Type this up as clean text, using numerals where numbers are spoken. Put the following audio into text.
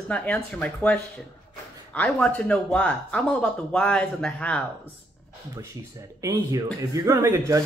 Does not answer my question. I want to know why. I'm all about the whys and the hows. But she said, anywho, if you're going to make a judgment.